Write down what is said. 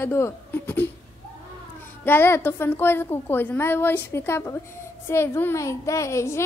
Galera, tô falando coisa com coisa, mas eu vou explicar pra vocês uma ideia.